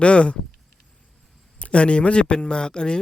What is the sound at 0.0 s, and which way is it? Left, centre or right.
Speech, left.